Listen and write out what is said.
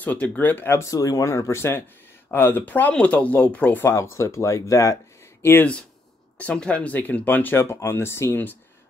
With the grip, absolutely 100%. The problem with a low profile clip like that is sometimes they can bunch up on the seams.